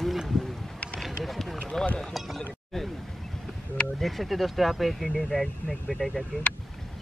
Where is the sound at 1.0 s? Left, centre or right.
Centre.